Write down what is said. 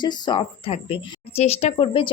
Soft থাকবে। চেষ্টা করবে।